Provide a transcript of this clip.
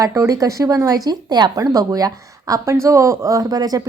पाटोडी कशी बनवायची ते आपण बघूया. आपण जो हरभऱ्याच्या